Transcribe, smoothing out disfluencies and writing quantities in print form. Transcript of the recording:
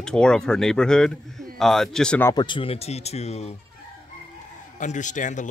Tour of her neighborhood, just an opportunity to understand the